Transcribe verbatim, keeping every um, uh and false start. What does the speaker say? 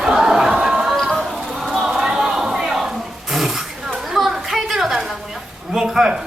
우먼 칼 들어달라고요? 우먼 칼.